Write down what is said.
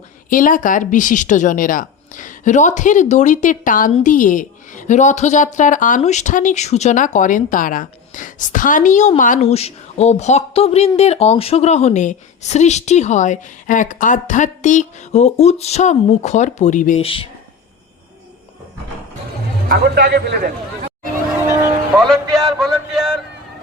এলাকার বিশিষ্টজনেরা। রথের দড়িতে টান দিয়ে রথযাত্রার আনুষ্ঠানিক সূচনা করেন তাঁরা। স্থানীয় মানুষ ও ভক্তবৃন্দের অংশগ্রহণে সৃষ্টি হয় এক আধ্যাত্মিক ও উৎসব মুখর পরিবেশ। আগুনটা আগে ফেলে দেন। Volunteer, volunteer.